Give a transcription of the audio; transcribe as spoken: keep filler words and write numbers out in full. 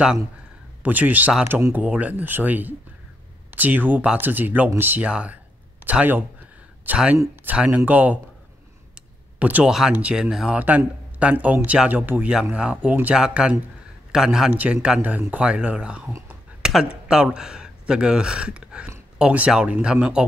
上不去杀中国人，所以几乎把自己弄瞎，才有才才能够不做汉奸的啊。但但翁家就不一样了，翁家干干汉奸干得很快乐啦。看到这个翁晓玲他们翁。